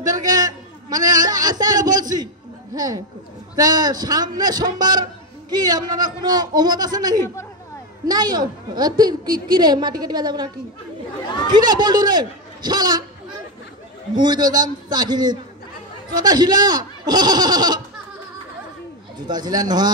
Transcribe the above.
ওদেরকে মানে আজকে বলছি। হ্যাঁ। তা সামনে সোমবার কি আপনারা কোনো অমত আছে নাকি? নাই। ও তুই কি রে মাটি কাটিবা যাবো নাকি? কি রে বলু রে শালা? মুই তো দাম চাকরি। জোতা শিলা। জুতা ছিলা নহয়।